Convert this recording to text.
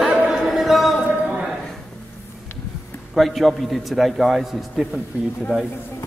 Great job you did today, guys. It's different for you today.